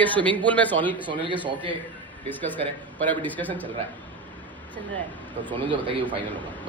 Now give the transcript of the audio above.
Swimming pool में सोनल के 100 के डिस्कस करें, पर अभी डिस्कशन चल रहा है। चल रहा है। तो सोनल जो बताइए वो फाइनल होगा।